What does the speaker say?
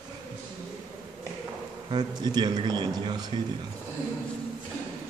还一点那个眼睛还黑点。